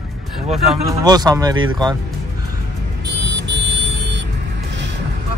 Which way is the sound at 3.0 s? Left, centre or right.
Right.